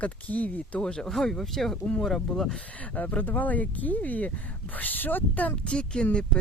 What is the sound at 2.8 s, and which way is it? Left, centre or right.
Speech, left.